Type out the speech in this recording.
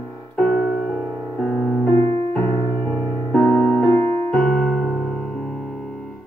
(no speech)